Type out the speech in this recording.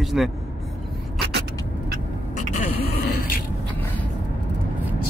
계시네.